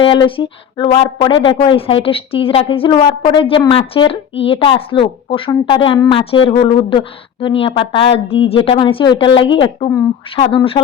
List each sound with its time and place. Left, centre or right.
0.0 s speech: centre